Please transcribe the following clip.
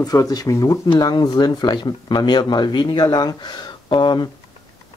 45 Minuten lang sind, vielleicht mal mehr, mal weniger lang.